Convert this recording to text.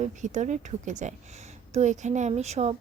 ভিতরে ঢুকে যায়। তো এখানে আমি সব।